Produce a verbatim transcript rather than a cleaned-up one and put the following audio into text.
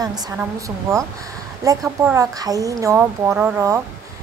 Ang sana muchungo lekha pora khai no borok rok.